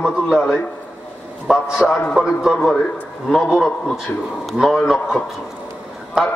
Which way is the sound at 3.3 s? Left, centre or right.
Centre.